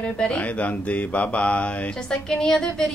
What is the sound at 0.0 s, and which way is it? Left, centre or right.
A woman's voice, centre.